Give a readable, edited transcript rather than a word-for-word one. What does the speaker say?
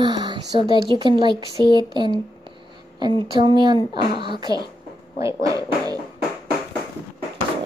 So that you can like see it and tell me on, okay, wait, wait, wait. Just wait.